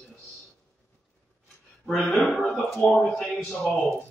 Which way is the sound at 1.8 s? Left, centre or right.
Centre.